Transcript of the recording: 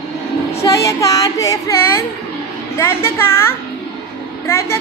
Show your car to your friend. Drive the car. Drive the